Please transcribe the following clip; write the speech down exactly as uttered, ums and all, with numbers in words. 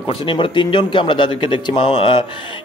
করছেন। এবারে তিনজনকে আমরা যাদেরকে দেখছি।